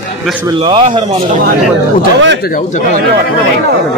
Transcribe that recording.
بسم اللہ الرحمن الرحیم۔